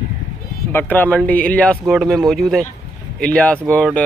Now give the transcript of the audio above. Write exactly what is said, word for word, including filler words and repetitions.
बकरा मंडी इलियास गोड में मौजूद हैं। इलियास गोड।